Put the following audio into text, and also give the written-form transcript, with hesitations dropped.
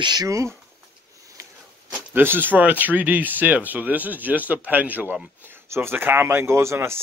Shoe. This is for our 3D sieve. So this is just a pendulum. So if the combine goes on a